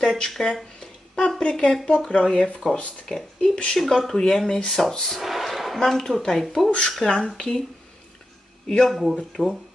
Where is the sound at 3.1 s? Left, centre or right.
Left.